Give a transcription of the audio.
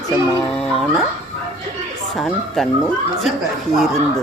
சமான Sun Kannur sick.